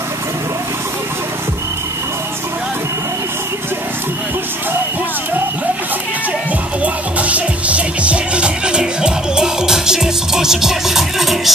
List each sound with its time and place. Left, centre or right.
6.8 s music: right; by 11.5 s centre